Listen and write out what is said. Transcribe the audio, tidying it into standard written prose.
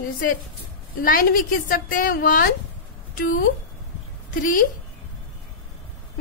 जैसे लाइन भी खींच सकते हैं, 1 2 3।